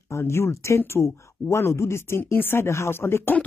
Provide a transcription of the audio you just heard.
And you'll tend to want to do this thing inside the house, and they come.